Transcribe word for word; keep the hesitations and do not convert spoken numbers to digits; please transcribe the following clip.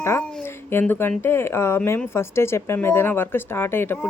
ఎందుకంటే మేము ఫస్టే చెప్పాము, ఏదైనా వర్క్ స్టార్ట్ అయ్యేటప్పుడు.